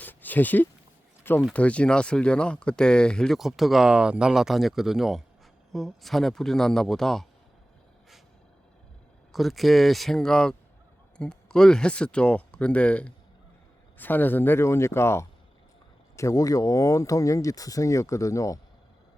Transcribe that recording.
3시? 좀 더 지났으려나? 그때 헬리콥터가 날아다녔거든요. 산에 불이 났나 보다. 그렇게 생각을 했었죠. 그런데 산에서 내려오니까 계곡이 온통 연기투성이었거든요.